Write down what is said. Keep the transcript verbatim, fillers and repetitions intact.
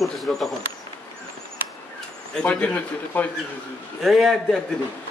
করতেছিল তখন। কয়দিন হয়েছে এটা? কয়দিন হয়েছে? এই এক একদিনই।